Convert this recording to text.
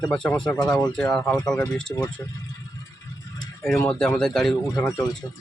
পাচ্ছ আমার সঙ্গে কথা বলছে, আর হালকা হালকা বৃষ্টি পড়ছে। এর মধ্যে আমাদের গাড়ি উঠানো চলছে।